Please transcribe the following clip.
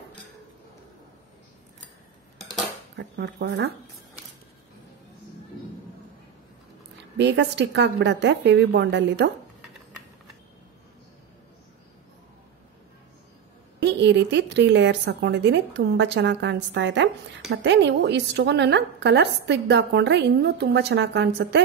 Cut ಮಾಡ್ಕೊಳ್ಳೋಣ. ಬೇಗ stick ಆಗಿಬಿಡತ್ತೆ ಫೆವಿ ಬಾಂಡಲ್ಲಿ ಇದು. ಈ ರೀತಿ 3 ಲೇಯರ್ಸ್ ಹಾಕೊಂಡಿದ್ದೀನಿ, ತುಂಬಾ ಚೆನ್ನಾಗಿ ಕಾಣಿಸ್ತಾ ಇದೆ. ಮತ್ತೆ ನೀವು ಈ ಸ್ಟೋನ್ ಅನ್ನ ಕಲರ್ಸ್ ತೆಗೆದು ಹಾಕೊಂಡ್ರೆ ಇನ್ನೂ ತುಂಬಾ ಚೆನ್ನಾಗಿ ಕಾಣಿಸುತ್ತೆ.